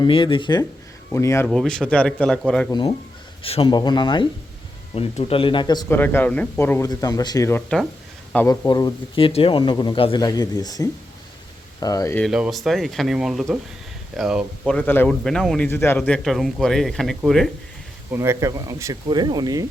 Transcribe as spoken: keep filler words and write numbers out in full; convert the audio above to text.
মেয়ে দেখে উনি আর ভবিষ্যতে আরেক তলা করার কোনো সম্ভাবনা নাই। উনি টোটালি নাকেজ করার কারণে পরবর্তীতে আমরা সেই রডটা আবার পরবর্তীতে কেটে অন্য কোনো কাজে লাগিয়ে দিয়েছি। এই অবস্থায় এখানে মূলত পরের তলায় উঠবে না। উনি যদি আরও দু একটা রুম করে এখানে করে কোনো একটা অংশে করে উনি।